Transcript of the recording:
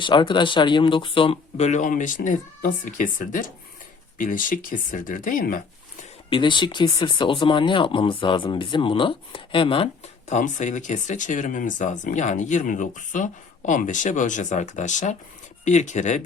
Arkadaşlar 29 bölü 15 nasıl bir kesirdir? Bileşik kesirdir değil mi? Bileşik kesirse o zaman ne yapmamız lazım bizim bunu? Hemen tam sayılı kesire çevirmemiz lazım. Yani 29'u 15'e böleceğiz arkadaşlar. Bir kere.